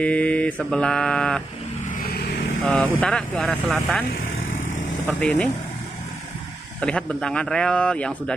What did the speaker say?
Sebelah utara ke arah selatan seperti ini. Terlihat bentangan rel yang sudah